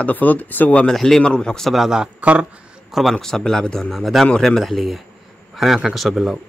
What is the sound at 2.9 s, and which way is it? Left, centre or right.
A man's voice, centre.